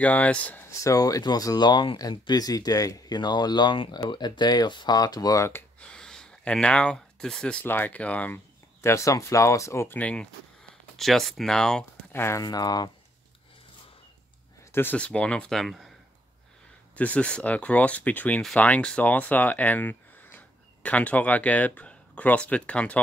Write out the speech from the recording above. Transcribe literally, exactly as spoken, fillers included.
Guys, so it was a long and busy day, you know, a long a day of hard work. And now this is like, um, there's some flowers opening just now, and uh, this is one of them. This is a cross between Flying Saucer and Cantora Gelb crossed with Cantora.